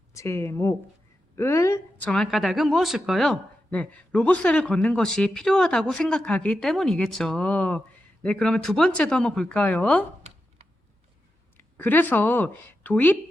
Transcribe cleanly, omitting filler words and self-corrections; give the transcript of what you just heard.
제목을 정한 까닭은 무엇일까요? 네, 로봇셀을 걷는 것이 필요하다고 생각하기 때문이겠죠. 네, 그러면 두 번째도 한번 볼까요? 그래서 도입.